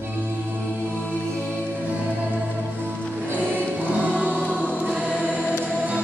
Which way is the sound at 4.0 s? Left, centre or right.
Right.